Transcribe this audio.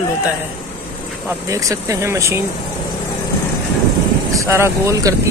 होता है। आप देख सकते हैं मशीन सारा गोल करती।